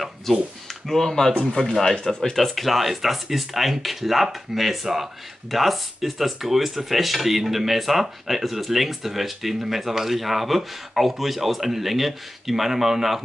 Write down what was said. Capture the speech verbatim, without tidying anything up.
So, nur noch mal zum Vergleich, dass euch das klar ist. Das ist ein Klappmesser. Das ist das größte feststehende Messer, also das längste feststehende Messer, was ich habe. Auch durchaus eine Länge, die meiner Meinung nach